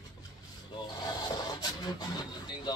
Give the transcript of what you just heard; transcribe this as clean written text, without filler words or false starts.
So, the thing.